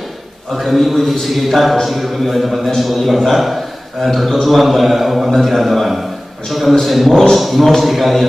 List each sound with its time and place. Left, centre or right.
0.6 s a man's voice: centre